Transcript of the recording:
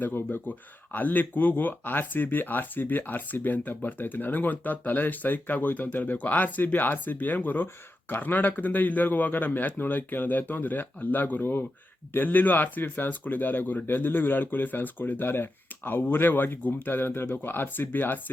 ಹೋಗ್ಬೇಕು. ಅಲ್ಲಿ ಕೂಗು RCB, RCB, RCB ಅಂತ ಬರ್ತೈತೆ. ನನಗಂತ ತಲೆ ಸೈಕ್ ಆಗೋಯ್ತು ಅಂತ ಹೇಳ್ಬೇಕು. RCB, RCB ಏನ್ ಗುರು, ಕರ್ನಾಟಕದಿಂದ ಇಲ್ಲಿವರೆಗೂ ಹೋಗಾರ ಮ್ಯಾಚ್ ನೋಡೋಕ್ಕೆ ಅನ್ನೋದಾಯ್ತು ಅಂದರೆ ಅಲ್ಲ ಗುರು, ಡೆಲ್ಲಿಲೂ RCB ಫ್ಯಾನ್ಸ್ಗಳಿದ್ದಾರೆ ಗುರು, ಡೆಲ್ಲಿಲೂ ವಿರಾಟ್ ಕೊಹ್ಲಿ ಫ್ಯಾನ್ಸ್ಗಳಿದ್ದಾರೆ. ಅವರೇ ಹೋಗಿ ಗುಮ್ತಾ ಇದ್ದಾರೆ ಅಂತ ಹೇಳ್ಬೇಕು. RCB, RCB.